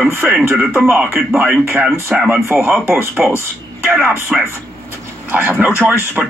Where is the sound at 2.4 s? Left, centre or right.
Right.